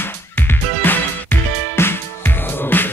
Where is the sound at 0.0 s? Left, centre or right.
Left.